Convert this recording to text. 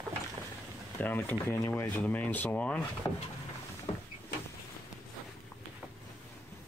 Down the companionway to the main salon.